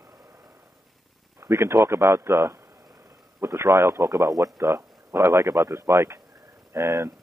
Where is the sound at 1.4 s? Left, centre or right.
Right.